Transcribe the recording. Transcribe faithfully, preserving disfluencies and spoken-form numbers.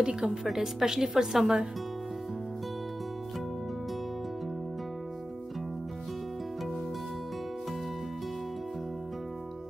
ही comfort है, specially for summer.